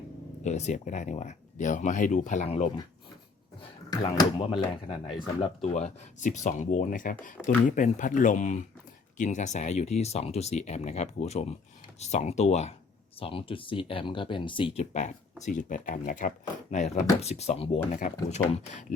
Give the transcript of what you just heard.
เออเสียบก็ได้นี่หว่า เดี๋ยวมาให้ดูพลังลม พลังลมว่ามันแรงขนาดไหนสำหรับตัว 12 โวลต์นะครับ ตัวนี้เป็นพัดลมกินกระแสอยู่ที่ 2.4 แอมป์นะครับคุณผู้ชม 2 ตัว 2.4 แอมป์ก็เป็น 4.8 แอมป์นะครับ ในระบบ 12 โวลต์นะครับคุณผู้ชม